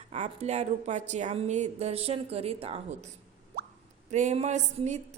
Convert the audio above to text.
आपल्या रूपाचे आम्ही दर्शन करीत आहोत. प्रेमळ स्मित.